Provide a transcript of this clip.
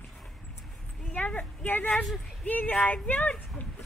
Я даже видела девочку.